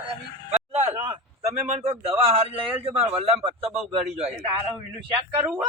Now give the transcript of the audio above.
વલ્લાલ, તમે મને કોઈક દવા હારી લઈ આવજો, મારા વલ્લામાં પત્તો બહુ ગળી જાય. તારે એનું શાક કરવું?